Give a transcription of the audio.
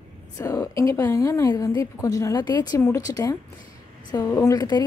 So இங்கே பாருங்கள், நான் இது வந்து இப்போ கொஞ்சம் நல்லா தேய்ச்சி முடிச்சிட்டேன். ஸோ உங்களுக்கு தெரியும்.